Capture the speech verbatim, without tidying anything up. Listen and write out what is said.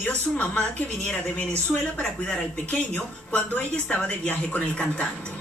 Pidió a su mamá que viniera de Venezuela para cuidar al pequeño cuando ella estaba de viaje con el cantante.